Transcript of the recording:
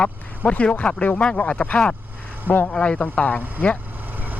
บางทีเราขับเร็วมากเราอาจจะพลาด มองอะไรต่างๆเงี้ย